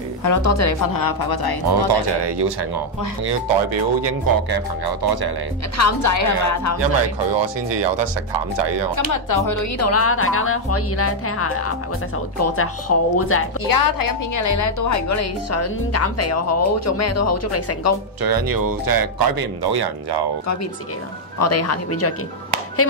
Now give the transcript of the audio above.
係咯，多謝你分享啊，排骨仔。我都多謝你邀請我，仲要代表英國嘅朋友多謝你。譚仔係咪啊？譚仔。因為佢我先至有得食譚仔啫。今日就去到呢度啦，大家咧可以咧聽下阿排骨仔首歌，真係好正。而家睇緊片嘅你咧，都係如果你想減肥又好，做咩都好，祝你成功。最緊要即係改變唔到人就改變自己啦。我哋下條片再見。希望。